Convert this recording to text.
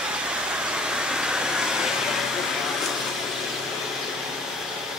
(no speech)